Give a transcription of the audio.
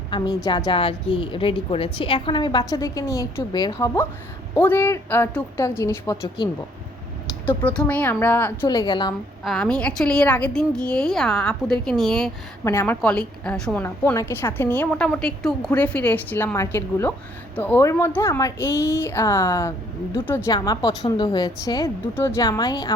আমি যা যা আর কি রেডি করেছি। এখন আমি বাচ্চাদেরকে নিয়ে একটু বের হব, ওদের টুকটাক জিনিসপত্র কিনবো। তো প্রথমেই আমরা চলে গেলাম। আমি অ্যাকচুয়ালি এর আগের দিন গিয়েই আপুদেরকে নিয়ে, মানে আমার কলিগ সুমন আপু, ওনাকে সাথে নিয়ে মোটামুটি একটু ঘুরে ফিরে এসেছিলাম মার্কেটগুলো। তো ওর মধ্যে আমার এই দুটো জামা পছন্দ হয়েছে। দুটো জামাই।